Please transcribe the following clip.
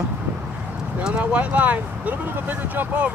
Stay on that white line. A little bit of a bigger jump over.